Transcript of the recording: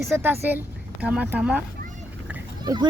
दिसत असेल. थांबा थांबा, एक.